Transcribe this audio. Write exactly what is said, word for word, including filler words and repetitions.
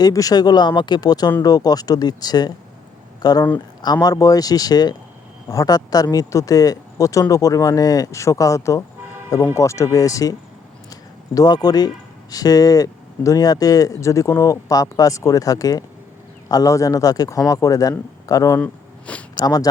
এই বিষয়গুলো আমাকে প্রচণ্ড কষ্ট দিচ্ছে, কারণ আমার বয়সী সে হঠাৎ তার মৃত্যুতে প্রচণ্ড পরিমাণে শোকাহত এবং কষ্ট পেয়েছি। দোয়া করি সে দুনিয়াতে যদি কোনো পাপ কাজ করে থাকে, আল্লাহ যেন তাকে ক্ষমা করে দেন, কারণ আমার।